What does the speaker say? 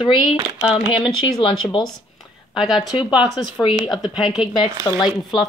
Three ham and cheese Lunchables. I got 2 boxes free of the pancake mix, the light and fluffy.